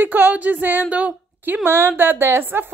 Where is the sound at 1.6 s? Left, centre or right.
Right.